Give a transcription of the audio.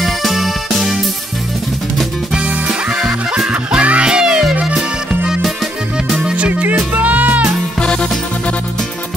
¡Chiquita!